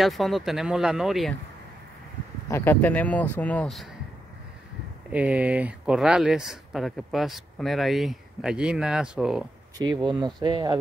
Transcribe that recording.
Al fondo tenemos la noria. Acá tenemos unos corrales para que puedas poner ahí gallinas o chivos, no sé,